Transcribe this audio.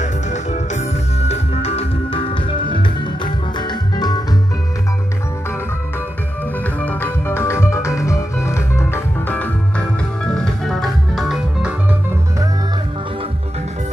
(no speech)